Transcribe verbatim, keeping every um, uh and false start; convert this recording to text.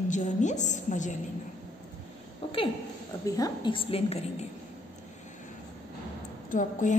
Enjoy means मजा लेना। Okay, अभी हम एक्सप्लेन करेंगे। तो आपको यहाँ।